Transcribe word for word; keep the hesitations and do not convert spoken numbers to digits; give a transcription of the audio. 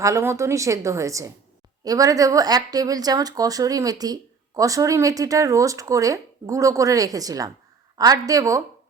ভালো মতনই সেদ্ধ হয়েছে। এবারে দেবো এক টেবিল চামচ কসুরি মেথি। কসুরি মেথিটা রোস্ট করে গুঁড়ো করে রেখেছিলাম। আর দেব।